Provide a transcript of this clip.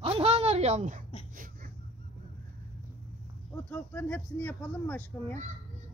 Anneanne arıyorum. O tavukların hepsini yapalım mı aşkım ya?